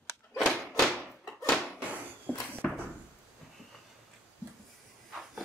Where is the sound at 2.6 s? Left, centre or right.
Centre.